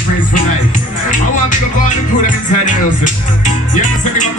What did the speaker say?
Praise for life. I want to big up all the crew them inside the house. Yeah, I say big up.